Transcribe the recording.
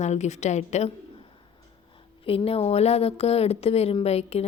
ഗിഫ്റ്റായിട്ട്. പിന്നെ ഓല അതൊക്കെ എടുത്ത് വരുമ്പോഴേക്കിന്.